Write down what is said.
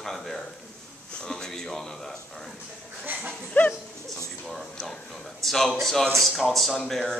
Kind of bear. I don't know, maybe you all know that already. Some people don't know that. So it's called Sunbear.